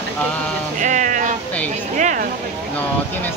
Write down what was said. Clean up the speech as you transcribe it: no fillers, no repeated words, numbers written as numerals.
Seis. Yeah. No tienes.